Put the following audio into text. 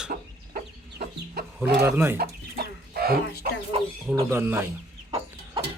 হলুদ আর নাই? হলুদ আর নাই।